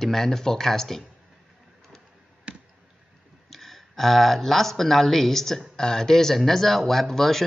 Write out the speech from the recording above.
Demand forecasting. Last but not least, there's another web version.